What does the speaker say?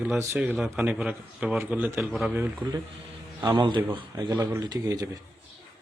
এগুলো আছে, এগুলো পানি পড়া ব্যবহার করলে, তেল পড়া ব্যবহার করলে আমল দেব, এগুলো করলে ঠিক হয়ে যাবে।